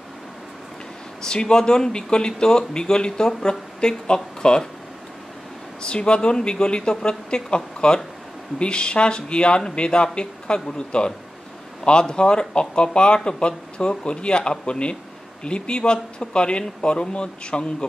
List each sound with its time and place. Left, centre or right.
1.2 s speech: centre
5.8 s speech: left